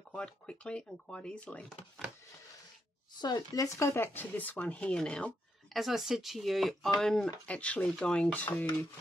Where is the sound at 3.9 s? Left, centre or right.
Left.